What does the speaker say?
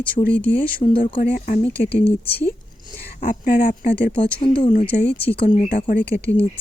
ছুরি দিয়ে সুন্দর করে আমি কেটে নিচ্ছি। আপনারা আপনাদের পছন্দ অনুযায়ী চিকন মোটা করে কেটে নিচ্ছি।